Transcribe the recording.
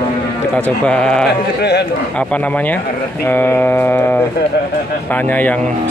Kita coba apa namanya? Tanya yang